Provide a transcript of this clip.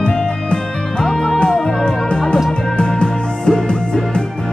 한 번 더.